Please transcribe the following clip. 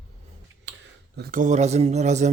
Dodatkowo razem